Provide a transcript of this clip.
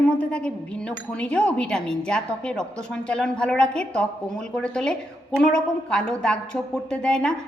মধ্যে থাকে বিভিন্ন খনিজ ও ভিটামিন, যা ত্বকের রক্ত সঞ্চালন ভালো রাখে, ত্বক কোমল করে তোলে, কোনো রকম কালো দাগ ছোপ পড়তে দেয় না।